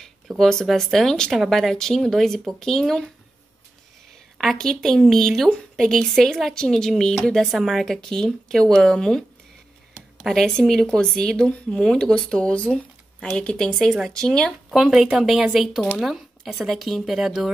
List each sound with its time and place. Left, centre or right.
0.4 s speech: centre
4.4 s speech: centre
10.2 s speech: centre
14.7 s speech: centre